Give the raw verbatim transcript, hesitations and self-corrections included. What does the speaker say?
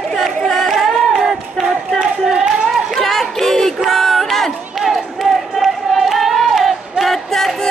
Jackie Groenen.